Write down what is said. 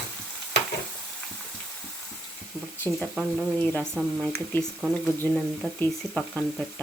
ఇప్పుడు చింతపండు ఈ రసం అయితే తీసుకొని గుజ్జునంతా తీసి పక్కన పెట్టాలి.